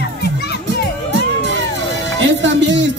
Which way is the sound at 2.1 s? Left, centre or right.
Right.